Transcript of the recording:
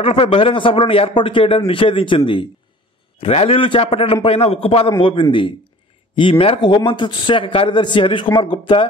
రోడ్లపై బహిరంగ సభలను ఏర్పాటు చేయడాన్ని నిషేధించింది. ర్యాలీలు చేపట్టడంపైన ఉక్కుపాదం మోపింది. ఈ మేరకు హోంమంత్రిత్వ శాఖ కార్యదర్శి హరీష్ కుమార్ గుప్తా